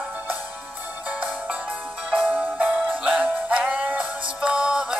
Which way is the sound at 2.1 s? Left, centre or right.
Centre.